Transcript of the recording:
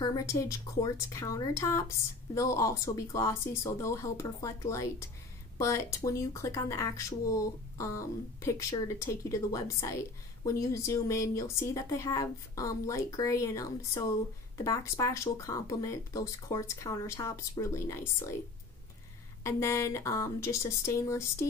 Hermitage quartz countertops. They'll also be glossy, so they'll help reflect light. But when you click on the actual picture to take you to the website, when you zoom in, you'll see that they have light gray in them. So the backsplash will complement those quartz countertops really nicely. And then just a stainless steel.